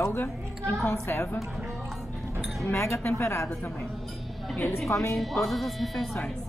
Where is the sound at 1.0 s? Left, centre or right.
Left.